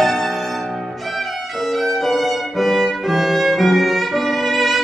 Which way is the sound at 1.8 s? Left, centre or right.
Centre.